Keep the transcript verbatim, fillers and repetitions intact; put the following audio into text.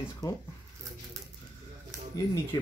इसको ये नीचे।